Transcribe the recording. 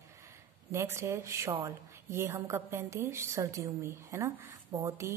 Next है shawl. ये हम कब पहनते हैं? सर्दियों में, है ना। बहुत ही।